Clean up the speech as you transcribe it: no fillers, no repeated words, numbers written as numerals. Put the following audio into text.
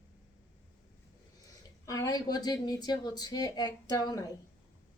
2.5 গজের নিচে হচ্ছে একটাও নাই।